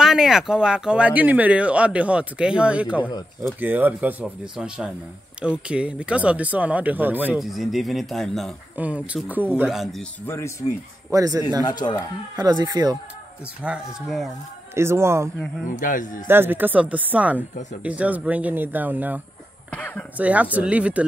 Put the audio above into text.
Anaghị akọwa akọwa gịnị mere ọ dị hot ka ihe ịkọwa. Okay, all because of the sunshine now. Okay, because of the sun, ọ dị hot. So But when it is in the evening time now, it will to cool down. And it's very sweet. It's What is it now? Natural. How does it feel? It's hot. It's warm. It's warm. That's because of the sun. Because of the It's just bringing it down now. So you have to leave it a